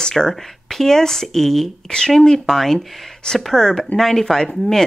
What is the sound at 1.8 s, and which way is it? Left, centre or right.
Speech, centre.